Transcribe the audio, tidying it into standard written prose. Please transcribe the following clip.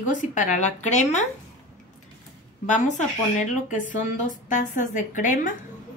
Amigos, y para la crema vamos a poner lo que son 2 tazas de crema.